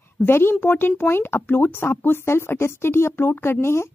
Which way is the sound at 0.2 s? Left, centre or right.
Left.